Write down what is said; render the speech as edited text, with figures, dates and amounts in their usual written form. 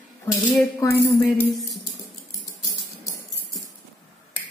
ફરી એક કોઈન ઉમેરીશ.